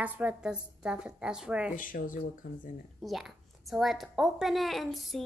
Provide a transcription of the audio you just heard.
That's where the stuff, that's where it shows you what comes in it. Yeah. So let's open it and see.